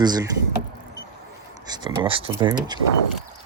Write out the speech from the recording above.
Дизель. 102, 109.